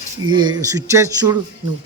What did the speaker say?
ఈ స్విచ్ చేసి చూడు నువ్వు.